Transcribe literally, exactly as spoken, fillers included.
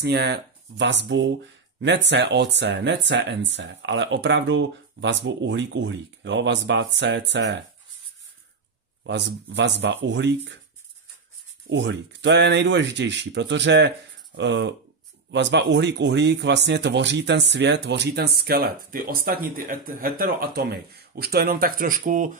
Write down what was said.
Vazbu ne C O C, ne C N C, ale opravdu vazbu uhlík-uhlík. Jo, vazba C C. Vazba uhlík, uhlík. To je nejdůležitější, protože uh, vazba uhlík-uhlík vlastně tvoří ten svět, tvoří ten skelet. Ty ostatní, ty heteroatomy, už to jenom tak trošku